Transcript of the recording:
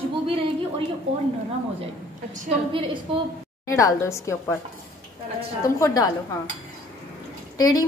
खुशबू भी रहेगी और ये और नरम हो जाएगी। अच्छा। तुम फिर इसको डाल दो इसके ऊपर। अच्छा। तुम खुद डालो। हाँ, टेढ़ी।